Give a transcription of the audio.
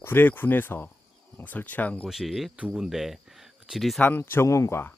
구례군에서 설치한 곳이 두 군데, 지리산 정원과